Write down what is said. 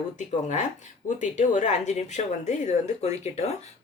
ஊற்றிக்கோங்க. ஊற்றிட்டு ஒரு 5 நிமிஷம் வந்து இது வந்து கொதிக்கட்டும்.